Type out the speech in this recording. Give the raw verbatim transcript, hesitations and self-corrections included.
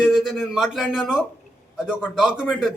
ఏదైతే నేను మాట్లాడినానో అది ఒక డాక్యుమెంట్. అది.